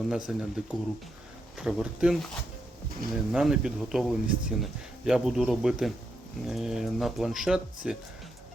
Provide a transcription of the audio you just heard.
Нанесення декору травертин на непідготовлені стіни. Я буду робити на планшетці.